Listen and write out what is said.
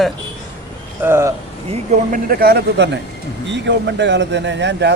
ഈ ഗവൺമെൻറ്റിൻ്റെ കാലത്ത് തന്നെ ഞാൻ.